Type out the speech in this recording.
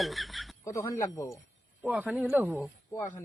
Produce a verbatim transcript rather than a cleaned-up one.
কতখানি লাগবো? পোয়াখানি হলে হবো। পোয়াখানি।